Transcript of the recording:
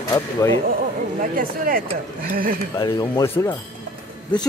Hop, vous voyez. Oh, oh, oh, ma cassolette. Allez, au moins ceux-là. Mais c'est